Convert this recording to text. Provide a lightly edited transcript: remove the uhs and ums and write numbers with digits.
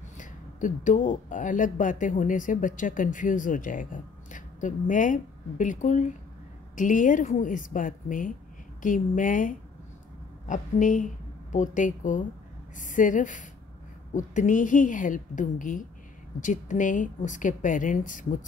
तो दो अलग बातें होने से बच्चा कंफ्यूज हो जाएगा। तो मैं बिल्कुल क्लियर हूँ इस बात में कि मैं अपने पोते को सिर्फ उतनी ही हेल्प दूंगी जितने उसके पेरेंट्स मुझसे।